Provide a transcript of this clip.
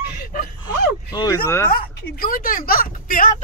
Oh, he's there. Back. He's going down back, behind.